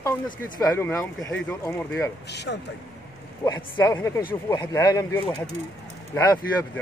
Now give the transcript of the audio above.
الناس كيتفاعلوا معاهم، كيحيدوا الأمور ديالهم. ال chantier. واحد الساعة وحنا كنشوفوا واحد العالم ديال واحد العافية بدا.